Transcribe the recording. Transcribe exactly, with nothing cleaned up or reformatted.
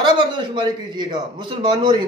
मर्दमशुमारी कीजिएगा, मुसलमानों और।